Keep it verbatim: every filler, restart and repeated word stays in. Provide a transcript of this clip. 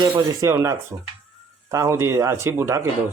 પછી સેવ નાખશું. ત્યાં સુધી આ છીબું ઢાંકી દઉં.